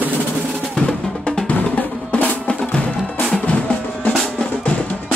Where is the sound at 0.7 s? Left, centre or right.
Centre.